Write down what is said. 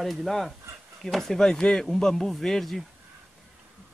Parede lá, que você vai ver um bambu verde.